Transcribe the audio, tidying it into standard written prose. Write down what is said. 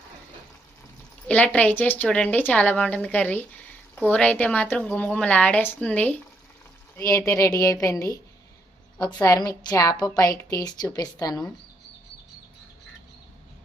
ఇలా ట్రై చేసి చూడండి, చాలా బాగుంటుంది కర్రీ. కూర అయితే మాత్రం గుమగుమలాడేస్తుంది. కర్రీ అయితే రెడీ అయిపోయింది. ఒకసారి మీకు చేప పైకి తీసి చూపిస్తాను.